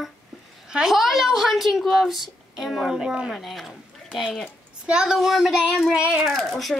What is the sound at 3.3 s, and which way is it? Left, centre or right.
A woman's voice, centre.